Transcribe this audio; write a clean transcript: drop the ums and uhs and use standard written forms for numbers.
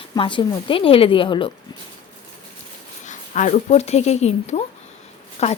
মাছের মধ্যে ঢেলে দেওয়া হলো। আর উপর থেকে কিন্তু।